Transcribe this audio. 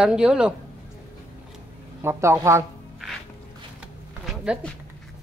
Trên dưới luôn. Mập toàn phần. Đó, đít.